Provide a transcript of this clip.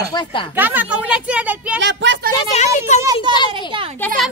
Apuesta. Cama con una chile del pie. La apuesto que sea mi contrincante. Que sea.